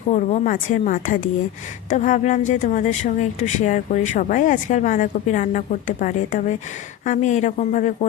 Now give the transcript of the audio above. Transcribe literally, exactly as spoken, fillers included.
করব মাছের মাথা দিয়ে। তো ভাবলাম যে তোমাদের সঙ্গে একটু শেয়ার করি। সবাই আজকাল বাঁধাকপি রান্না করতে পারে, তবে আমি এরকমভাবে।